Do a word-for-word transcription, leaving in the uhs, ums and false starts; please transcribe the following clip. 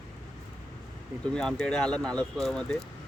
तुम्ही आमच्याकडे आलात नालासोपारामध्ये.